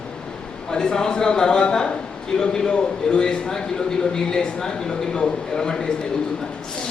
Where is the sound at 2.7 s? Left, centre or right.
Left.